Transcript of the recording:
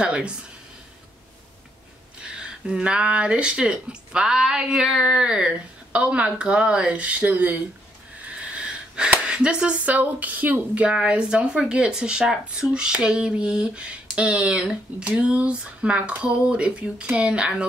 Colors. Nah, this shit fire. Oh my gosh. This is so cute, guys. Don't forget to shop Tushady and use my code if you can. I know